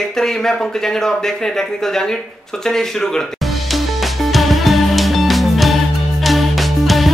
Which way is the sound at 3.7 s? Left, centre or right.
Centre.